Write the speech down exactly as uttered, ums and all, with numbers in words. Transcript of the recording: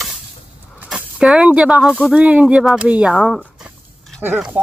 这人的把和狗头人的把不一样。